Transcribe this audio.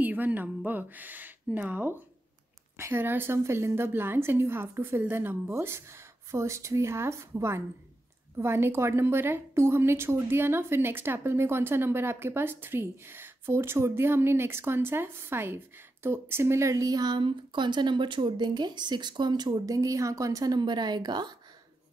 Even number. Now here are some fill in the blanks and you have to fill the numbers. First we have 1. 1 एक odd number है, 2 हमने छोड़ दिया ना, फिर next Apple में कौन सा नंबर है आपके पास? 3. 4 छोड़ दिया हमने, नेक्स्ट कौन सा है? 5. तो सिमिलरली यहाँ हम कौन सा नंबर छोड़ देंगे? 6 को हम छोड़ देंगे, यहाँ कौन सा नंबर आएगा?